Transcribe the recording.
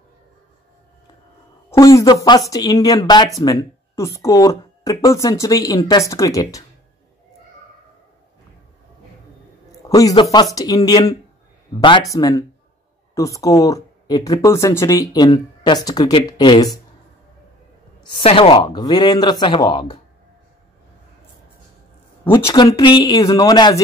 Who is the first Indian batsman to score triple century in Test cricket? Who is the first Indian batsman to score a triple century in Test cricket is Sehwag, Virendra Sehwag. Which country is known as